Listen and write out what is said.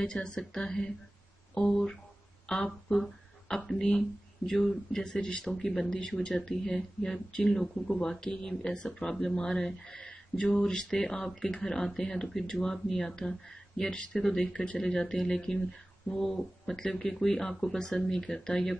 जा सकता है। और आप अपनी जो जैसे रिश्तों की बंदिश हो जाती है या जिन लोगों को वाकई ही ऐसा प्रॉब्लम आ रहा है, जो रिश्ते आपके घर आते हैं तो फिर जवाब नहीं आता, या रिश्ते तो देखकर चले जाते हैं लेकिन वो मतलब कि कोई आपको पसंद नहीं करता या।